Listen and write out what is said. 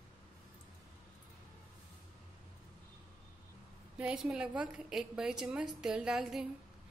मैं इसमें लगभग 1 बड़ी चम्मच तेल डाल दी हूँ।